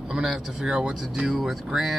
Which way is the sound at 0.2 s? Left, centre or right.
Centre.